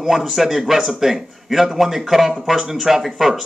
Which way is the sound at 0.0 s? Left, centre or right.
Centre.